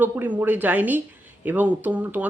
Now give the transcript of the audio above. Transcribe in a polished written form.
পুরোপুরি মরে যায়নি এবং তোমাদের।